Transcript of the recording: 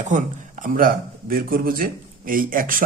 এখন আমরা বের করব যে এই 100।